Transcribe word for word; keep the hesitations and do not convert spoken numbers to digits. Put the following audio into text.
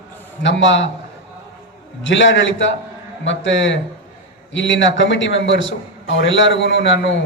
ನಮ್ಮ ಜಿಲ್ಲಾಡಳಿತ ಮತ್ತು ಇಲ್ಲಿನ ಕಮಿಟಿ ಮೆಂಬರ್ಸು ಅವರೆಲ್ಲರಿಗೂ ನಾನು.